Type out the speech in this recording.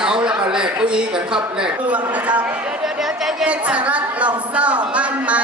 เอาแล้วก็แลกเก้าอี้กั๋นครับ แลก หลวงนะเจ้า เดี๋ยว เดี๋ยว ใจเย็น เพชรรัตน์ หล่องซ้อ บ้านใหม่